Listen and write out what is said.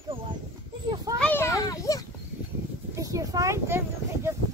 If you find them, you can just.